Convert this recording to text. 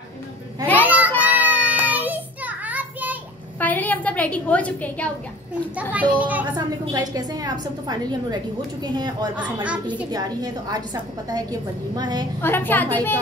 Hello guys, तो आप finally हम सब रेडी हो चुके हैं। क्या हो गया? तो अस्सलाम वालेकुम गाइस, कैसे हैं आप सब? तो फाइनली हम लोग रेडी हो चुके हैं और बस हमारी निकलने की तैयारी है। तो आज जैसे आपको पता है कि वलीमा है और हम शादी में।